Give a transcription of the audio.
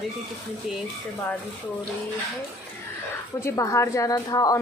कि कितनी तेज़ से बारिश हो रही है। मुझे बाहर जाना था और।